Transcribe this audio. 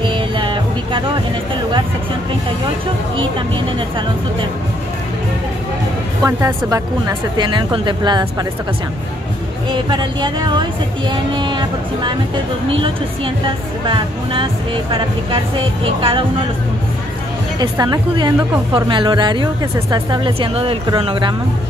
Ubicado en este lugar, sección 38, y también en el Salón Suter. ¿Cuántas vacunas se tienen contempladas para esta ocasión? Para el día de hoy se tiene aproximadamente 2.800 vacunas para aplicarse en cada uno de los puntos. ¿Están acudiendo conforme al horario que se está estableciendo del cronograma?